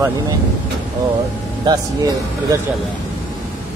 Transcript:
वाली में और 10 ये इधर चल रहे हैं।